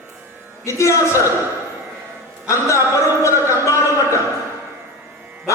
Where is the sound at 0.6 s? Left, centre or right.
Left.